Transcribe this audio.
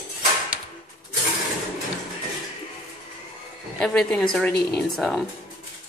Everything is already in, so.